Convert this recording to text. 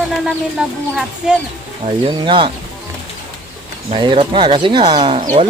Na namin nabuhat, sir. Ayun nga. Mahirap nga kasi nga wala.